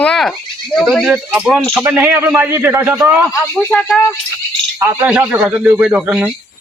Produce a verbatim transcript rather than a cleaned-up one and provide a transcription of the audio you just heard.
એ તો આપણને ખબર નહીં, આપણે માજી ભેગા છો તો. આબુ છે તો. આપણે શા ભેગા છો દેવભાઈ ડોક્ટર ને?